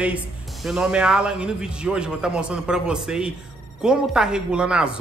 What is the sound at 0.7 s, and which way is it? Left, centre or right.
A woman's voice, centre.